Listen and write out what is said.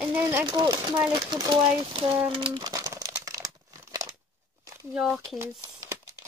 And then I got my little boy some Yorkies.